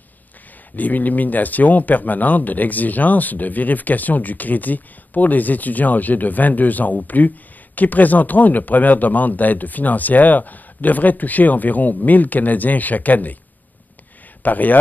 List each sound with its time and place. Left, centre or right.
0.7 s speech: left
14.4 s speech: left